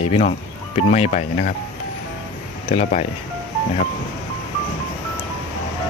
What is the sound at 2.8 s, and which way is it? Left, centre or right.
Speech, left.